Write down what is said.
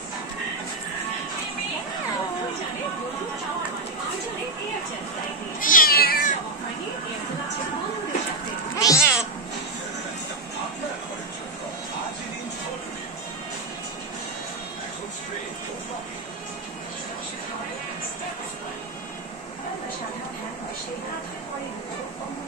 সাধারণ hand wash.